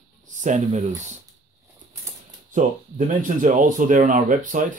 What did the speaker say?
centimeters. So dimensions are also there on our website.